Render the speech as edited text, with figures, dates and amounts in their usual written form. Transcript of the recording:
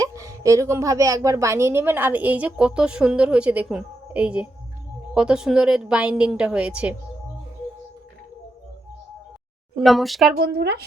এরকমভাবে একবার বানিয়ে নেবেন। আর এই যে কত সুন্দর হয়েছে দেখুন, এই যে কত সুন্দর এর বাইন্ডিংটা হয়েছে। নমস্কার বন্ধুরা।